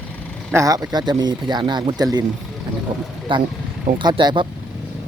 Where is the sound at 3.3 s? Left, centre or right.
Right.